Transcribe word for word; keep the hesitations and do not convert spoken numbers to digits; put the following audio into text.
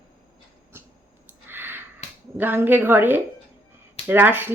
গাঙ্গে ঘরে রাস।